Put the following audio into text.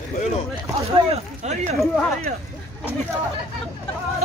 Ayo. Ayo. Ayo.